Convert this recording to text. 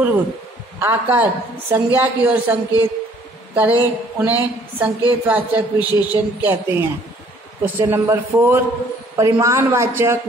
पूर्व आकर संज्ञा की ओर संकेत करें उन्हें संकेतवाचक विशेषण कहते हैं। Question number 4, परिमाणवाचक